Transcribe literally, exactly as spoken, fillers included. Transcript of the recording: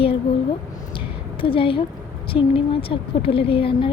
আর বলবো। তো যাই হোক, চিংড়ি মাছ আর পটলের এই রান্নার।